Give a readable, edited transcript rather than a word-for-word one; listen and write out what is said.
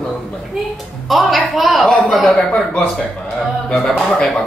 Gimana? Nih. Oh, level. Oh, bukan bell pepper, ghost pepper. Bell pepper mah kayak.